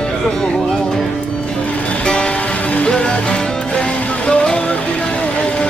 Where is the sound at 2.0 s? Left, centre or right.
Centre.